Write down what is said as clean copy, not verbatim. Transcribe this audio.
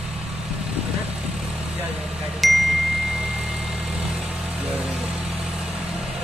Ya, ya, ya.